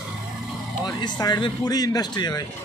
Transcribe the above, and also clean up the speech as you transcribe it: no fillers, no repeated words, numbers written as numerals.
और इस साइड में पूरी इंडस्ट्री है भाई।